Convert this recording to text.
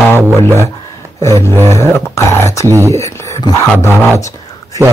ولا القاعات للمحاضرات.